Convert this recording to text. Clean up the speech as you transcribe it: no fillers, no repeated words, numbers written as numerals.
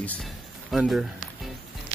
Under.